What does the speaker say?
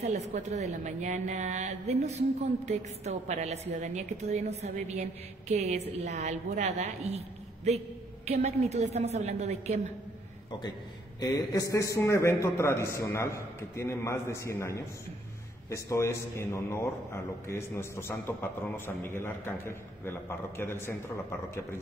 A las 4 de la mañana, denos un contexto para la ciudadanía que todavía no sabe bien qué es la Alborada y de qué magnitud estamos hablando de quema. Ok, este es un evento tradicional que tiene más de 100 años. Esto es en honor a lo que es nuestro santo patrono San Miguel Arcángel de la parroquia del centro, la parroquia principal.